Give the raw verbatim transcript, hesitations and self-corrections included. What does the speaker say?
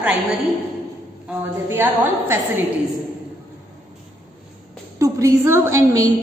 Primary, uh, they are all facilities. To preserve and maintain.